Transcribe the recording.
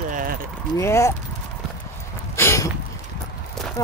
Yeah.